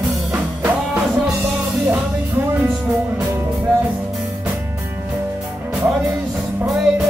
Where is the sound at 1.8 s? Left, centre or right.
Centre.